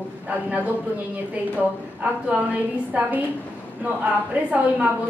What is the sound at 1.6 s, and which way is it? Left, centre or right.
A woman's voice, centre.